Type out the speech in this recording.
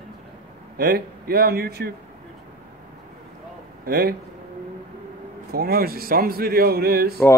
Hey? Yeah, on YouTube. Hey? Phone is Sam's video, it is. Right.